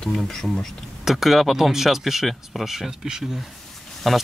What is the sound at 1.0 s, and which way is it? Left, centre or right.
Speech, centre.